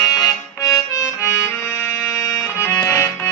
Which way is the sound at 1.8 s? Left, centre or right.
Left.